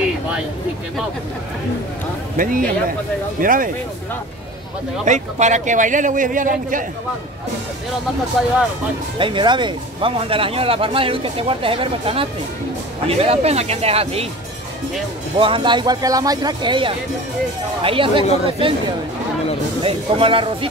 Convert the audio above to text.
Vaya, sí, que no. Vení, hombre. Mira, ve. Hey, para que baile le voy a enviar a la muchacha. Hey, mira, ve. Vamos a andar a la señora de la farmacia y que te guarde ese verbo tanate. A mí me da pena que andes así. Vos andás igual que la maestra que ella. Ahí haces competencia. Como la Rosita.